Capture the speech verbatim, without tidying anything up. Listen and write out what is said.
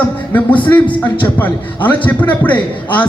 మేము ముస్లిమ్స్ అని చెప్పాలి. అలా చెప్పినప్పుడే ఆ.